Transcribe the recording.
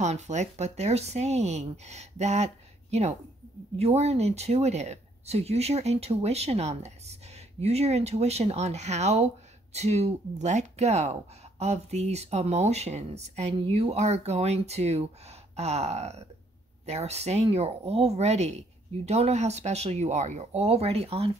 Conflict, but they're saying that, you know, you're an intuitive. So use your intuition on this. Use your intuition on how to let go of these emotions, and you are going to, they're saying you're already, you don't know how special you are. You're already on